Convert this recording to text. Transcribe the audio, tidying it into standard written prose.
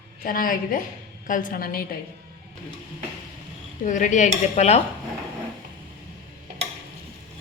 ಚೆನ್ನಾಗಾಗಿದೆ, ಕಲಸೋಣ ನೀಟಾಗಿ. ಇವಾಗ ರೆಡಿಯಾಗಿದೆ ಪಲಾವ್.